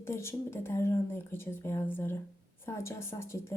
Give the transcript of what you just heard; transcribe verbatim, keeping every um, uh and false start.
Ciltler için bir deterjanla yıkayacağız beyazları. Sadece hassas ciltler.